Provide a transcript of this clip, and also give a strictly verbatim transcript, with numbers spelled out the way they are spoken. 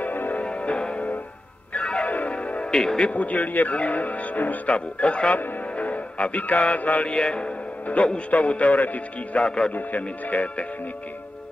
I vybudil je Bůh z ústavu Ochab a vykázal je do Ústavu teoretických základů chemické techniky.